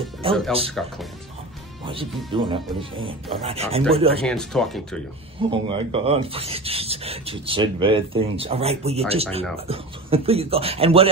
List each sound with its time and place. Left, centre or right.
0.5 s speech: centre
2.3 s speech: centre
4.2 s speech: centre
5.7 s speech: centre